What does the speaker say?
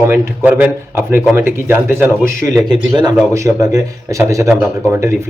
Comment করবেন। আপনি কমেন্টে কি জানতে চান অবশ্যই লিখে দিবেন, আমরা অবশ্যই আপনাকে সাথে সাথে আমরা আপনার কমেন্টে রিপ্লাই।